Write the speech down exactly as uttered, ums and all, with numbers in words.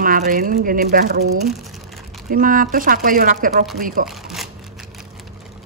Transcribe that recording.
Kemarin ngene Mbah Ru lima ratus, aku yo lagi roh kuwi kok.